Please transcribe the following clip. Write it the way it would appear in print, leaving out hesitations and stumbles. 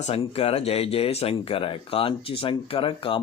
Sankara Jaya Jaya Sankara, Kanchi Sankara.